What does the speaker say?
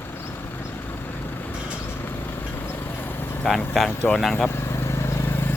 การกลางจอหนังครับ